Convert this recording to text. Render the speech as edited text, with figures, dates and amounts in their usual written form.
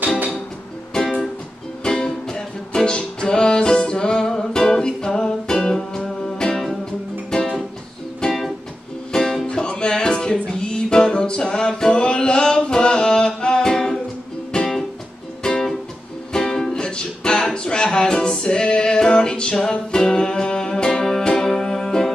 Everything she does is done for the others. Calm as can be, but no time for a lover. Let your eyes rise and set on each other.